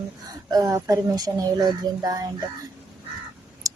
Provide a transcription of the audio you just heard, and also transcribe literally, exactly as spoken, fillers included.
Affirmation ಹೇಳೋದ್ರಿಂದ and.